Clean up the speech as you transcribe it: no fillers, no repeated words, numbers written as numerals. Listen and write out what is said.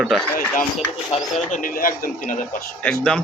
ভাই দাম চলে তো 4500, নিলে একদম 3500। একদম।